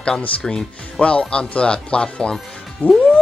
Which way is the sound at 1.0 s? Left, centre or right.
Left.